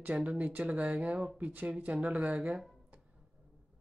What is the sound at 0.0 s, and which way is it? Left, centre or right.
Speech, right.